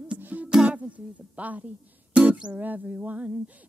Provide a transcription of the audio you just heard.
Carving through the body, here for everyone.